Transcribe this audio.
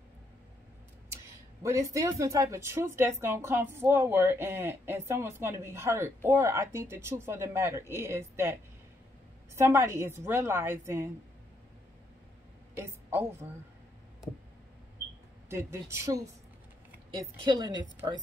But it's still some type of truth that's going to come forward and someone's going to be hurt. Or I think the truth of the matter is that somebody is realizing it's over. The truth is killing this person.